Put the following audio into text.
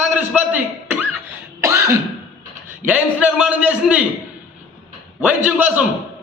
Congress party AIIMS నిర్మాణం చేసింది వైద్యం కోసం.